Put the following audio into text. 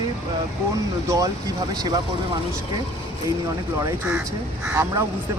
কোন দল কিভাবে সেবা করবে মানুষকে, এই নিয়ে অনেক লড়াই চলছে। আমরাও বুঝতে।